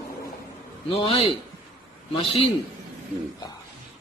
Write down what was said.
No hay machine.